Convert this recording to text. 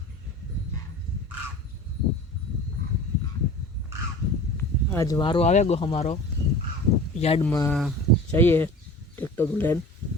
આજ વારો આવે ગયો અમારો, યાર્ડમાં જઈએ ટ્રેક્ટર લઈને.